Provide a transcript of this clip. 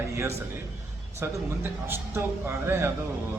ಇಯರ್ಸಲ್ಲಿ. So ಅದು ಮುಂದೆ ಅಷ್ಟು ಅಂದರೆ ಅದು.